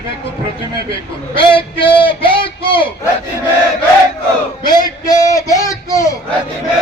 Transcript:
ಬೇಕು, ಪ್ರತಿಮೆ ಬೇಕು, ಬೇಕೇ ಬೇಕು, ಬೇಕೇ ಬೇಕು.